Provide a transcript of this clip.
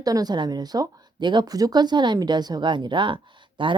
떠는 사람이라서, 내가 부족한 사람이라서가 아니라.